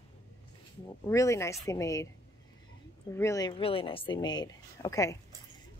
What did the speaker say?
Really nicely made. Really, really nicely made. Okay.